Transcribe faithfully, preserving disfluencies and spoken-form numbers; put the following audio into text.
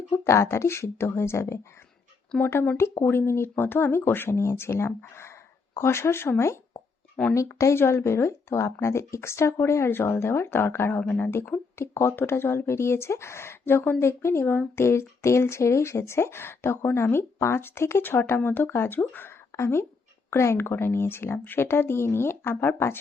খুব তাড়াতাড়ি সিদ্ধ হয়ে যাবে। মোটামুটি কুড়ি মিনিট মতো আমি কষে নিয়েছিলাম। কষার সময় অনেকটাই জল বেরোয়, তো আপনাদের এক্সট্রা করে আর জল দেওয়ার দরকার হবে না। দেখুন ঠিক কতটা জল বেরিয়েছে। যখন দেখবেন এবং তেল তেল ছেড়ে এসেছে, তখন আমি পাঁচ থেকে ছটা মতো কাজু আমি গ্রাইন্ড করে নিয়েছিলাম, সেটা দিয়ে নিয়ে আবার পাঁচ।